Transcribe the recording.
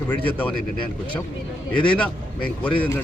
వేడి చేద్దామనే నిర్ణయానికి వచ్చాం. ఏదైనా మేము కోరేది ఏంటంటే.